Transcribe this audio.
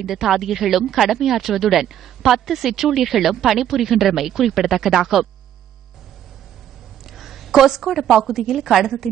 5 தாதியர்களும் கடமையாற்றுவதுடன் 10 சிற்றூழியர்களும் பணிபுரிகின்றமை குறிப்பிடத்தக்கதாகும். கொஸ்கொட பகுதியில் கடந்த